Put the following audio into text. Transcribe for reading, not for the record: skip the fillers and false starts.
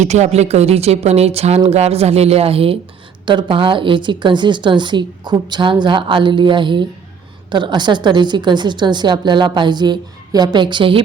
इथे आपले कैरीचे पन्हे छान गार झालेले आहे. तर पहा, याची कन्सिस्टन्सी खूप छान आलेली आहे. तर अशाच तऱ्हेची कन्सिस्टन्सी आपल्याला पाहिजे, यापेक्षाही.